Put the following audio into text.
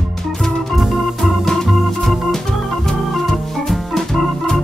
(no speech)